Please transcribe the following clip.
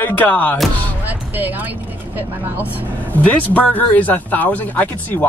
Gosh. Wow, that's big. I don't even think it can fit in my mouth. This burger is 1,000. I could see why.